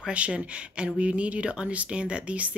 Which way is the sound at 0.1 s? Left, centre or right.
Right.